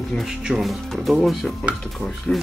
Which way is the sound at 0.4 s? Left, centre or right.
Centre.